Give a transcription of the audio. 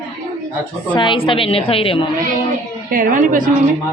Size તો બેનને થઈ રે મમ્મી. પહેરવાની પછી મમ્મી.